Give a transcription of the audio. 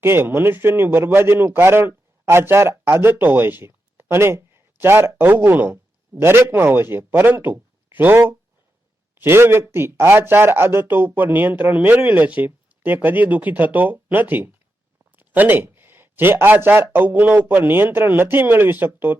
કે મનુષ્યની બરબાદીનું કારણ આ ચાર આદતો હોય છે અને ચાર અવગુણો દરેકમાં હોય છે. પરંતુ જો જે વ્યક્તિ આ ચાર આદતો ઉપર નિયંત્રણ મેળવી લે છે તે કદી દુઃખી થતો નથી અને જે આ ચાર અવગુણો ઉપર નિયંત્રણ નથી મેળવી શકતો.